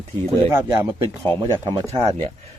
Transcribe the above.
ทีเลยคุณภาพยางมันเป็นของมาจากธรรมชาติเนี่ย